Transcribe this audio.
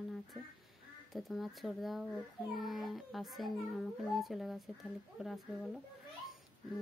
আছে। তো তোমার ছোটদাও ওখানে আসেনি, আমাকে নিয়ে চলে গেছে, তাহলে কী করে আসবে বলো?